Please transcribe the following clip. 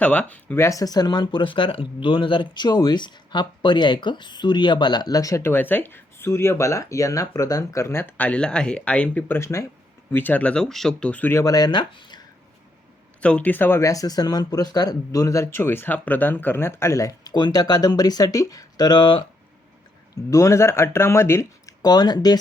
व्यास सन्मान पुरस्कार 2024 हा पर्याय क सूर्यबाला, लक्षात ठेवायचा आहे, सूर्यबाला यांना प्रदान करण्यात आलेला आहे. IMP प्रश्न आहे, विचारला जाऊ शकतो. सूर्यबाला यांना 34वा व्यास सन्मान पुरस्कार 2024 हा प्रदान करण्यात आलेला आहे. कोणत्या कादंबरीसाठी? तर 2018मधील कौन दे.